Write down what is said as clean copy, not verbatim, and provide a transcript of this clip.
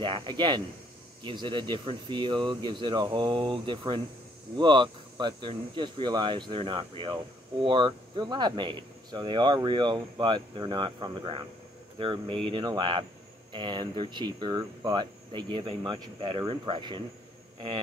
That, again, gives it a different feel, gives it a whole different look, but they're just realize they're not real, or they're lab made. So they are real, but they're not from the ground. They're made in a lab, and they're cheaper, but they give a much better impression.